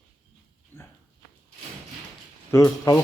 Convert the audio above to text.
Dur tavuk.